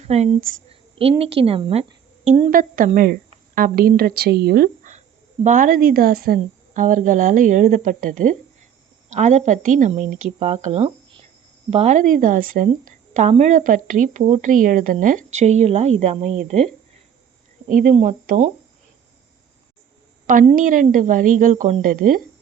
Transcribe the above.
Friends, இன்றைக்கி நம்ம இன்பத்தமிழ் அப்படின்ற செய்யுள் பாரதிதாசன் அவர்களால் எழுதப்பட்டது. அதை பற்றி நம்ம இன்றைக்கி பார்க்கலாம். பாரதிதாசன் தமிழை பற்றி போற்றி எழுதின செய்யுளாக இது அமையுது. இது மொத்தம் 12 வரிகள் கொண்டது.